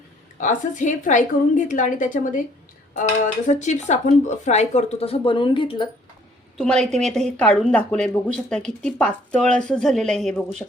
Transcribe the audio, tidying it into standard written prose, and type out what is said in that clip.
असंच हे फ्राय करून घेतलं आणि त्याच्यामध्ये जसं चिप्स आपण फ्राय करतो तसं बनवून घेतलं. तुम्हाला इथे मी आता हे काढून दाखवलं आहे, बघू शकता किती पातळ असं झालेलं आहे हे, बघू शकता.